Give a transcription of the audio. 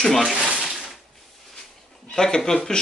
Trzymać. Takie pyszne.